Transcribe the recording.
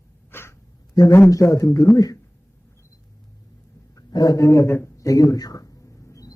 Ya benim saatim durmuş. Evet efendim. 8.30.